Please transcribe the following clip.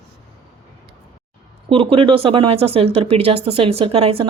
कुरकुरी डोसा बनवायचा असेल तर पीठ जास्त सैलसर करायचं.